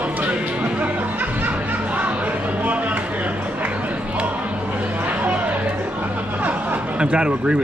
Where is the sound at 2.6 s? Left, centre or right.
Right.